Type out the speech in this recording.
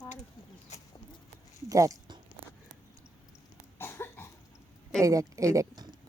দেখ, এই দেখ, এই দেখ।